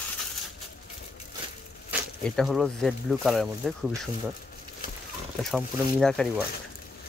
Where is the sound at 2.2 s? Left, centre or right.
Centre.